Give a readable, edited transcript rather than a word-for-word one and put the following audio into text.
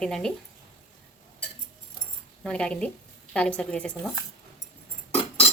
నూనె కాగింది, తాలింపు సరుకులు వేసేసుకుందాం.